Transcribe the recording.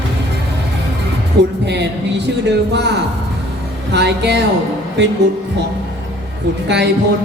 ขุนแผนมีชื่อเดิมว่า พายแก้วเป็นบุตรของ ขุนไกรพล